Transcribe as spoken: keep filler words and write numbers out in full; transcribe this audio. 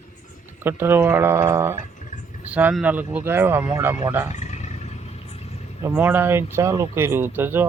કટરવાળા સાંજના લગભગ આવ્યા મોડા મોડા. મોડા આવીને ચાલુ કર્યું તો જો.